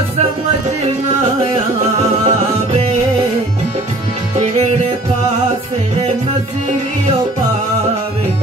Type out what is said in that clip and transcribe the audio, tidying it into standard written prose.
समझ ना आवे, जेड़े पासे नजरियो पावे।